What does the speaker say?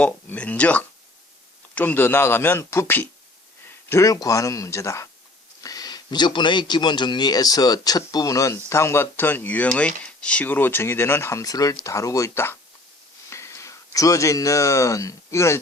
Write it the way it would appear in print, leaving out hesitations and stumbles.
면적, 좀 더 나아가면 부피를 구하는 문제다. 미적분의 기본 정리에서 첫 부분은 다음과 같은 유형의 식으로 정의되는 함수를 다루고 있다. 주어져 있는 이거는.